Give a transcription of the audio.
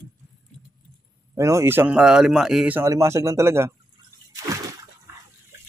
Ano, isang alimasag lang talaga.